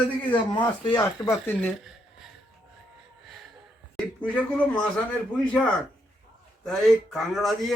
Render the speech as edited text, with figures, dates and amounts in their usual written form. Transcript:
এদিকে মাছ তো আসতে পারতেন না। এই পুঁইশাকগুলো মাছ আনের পুঁই শাক, তাই কাঁকড়া দিয়ে।